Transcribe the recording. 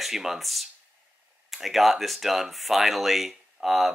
Few months, I got this done finally.